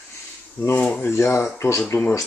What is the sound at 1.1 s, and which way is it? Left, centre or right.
Speech, left.